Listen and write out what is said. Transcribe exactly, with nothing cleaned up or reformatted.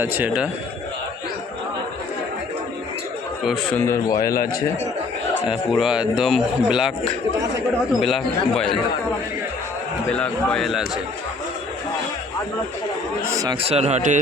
আছে এটা খুব সুন্দর বয়েল আছে, আহ, পুরো একদম black black boil black boil আছে সাকসার হাটে।